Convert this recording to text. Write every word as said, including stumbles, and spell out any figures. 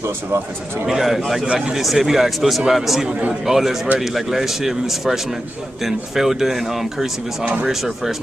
Explosive offensive team. We got, like like you just said, we got explosive wide receiver group. All that's ready. Like last year, we was freshmen. Then Felder and um, Kersey was um, redshirt freshmen.